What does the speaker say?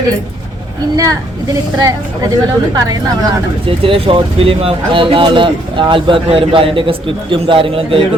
ഇന്ന ഇതിന് ഇത്ര പ്രതിഫലം എന്ന് പറയുന്ന അവളാണ്. ചേച്ചിയുടെ short film album ഒക്കെ വരുമ്പോൾ അതിന്റെയൊക്കെ സ്ക്രിപ്റ്റും കാര്യങ്ങളും കേൾക്കുന്ന.